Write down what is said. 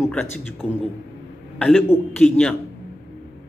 Démocratique du Congo, aller au Kenya.